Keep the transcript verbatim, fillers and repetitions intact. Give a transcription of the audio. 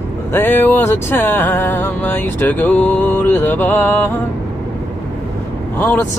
There was a time I used to go to the bar on a